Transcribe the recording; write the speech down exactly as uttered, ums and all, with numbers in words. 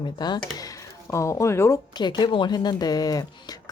어, 오늘 요렇게 개봉을 했는데.